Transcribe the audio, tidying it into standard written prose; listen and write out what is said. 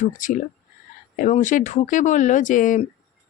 ঢুকছিল এবং সে ঢুকে বলল যে।